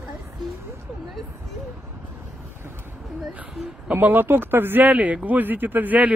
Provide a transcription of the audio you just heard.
А молоток-то взяли, гвоздики-то взяли.